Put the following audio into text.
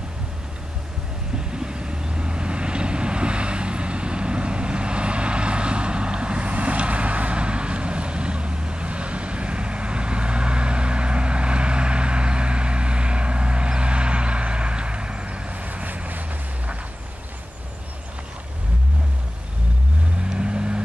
(no speech)